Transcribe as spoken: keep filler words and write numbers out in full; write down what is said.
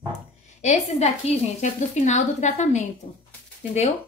Esses daqui, gente, é pro final do tratamento, entendeu?